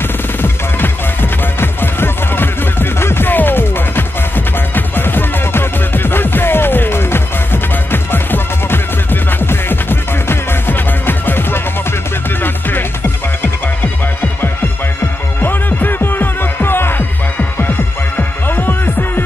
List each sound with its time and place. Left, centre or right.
0.4 s music: left
3.3 s music: left
15.4 s music: left